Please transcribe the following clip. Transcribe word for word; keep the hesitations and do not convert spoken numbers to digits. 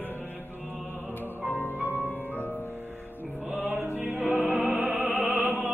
Վարդինը։